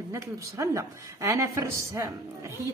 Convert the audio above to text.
البنات البشرة لا، أنا فرشتها حيدت.